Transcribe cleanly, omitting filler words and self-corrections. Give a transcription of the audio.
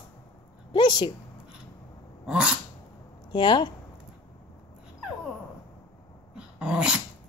Bless you. Yeah?